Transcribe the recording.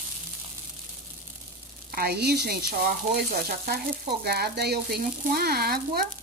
Aí, gente, ó, o arroz, ó, já tá refogado, aí eu venho com a água.